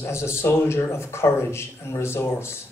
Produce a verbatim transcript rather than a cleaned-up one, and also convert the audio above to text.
As a soldier of courage and resource.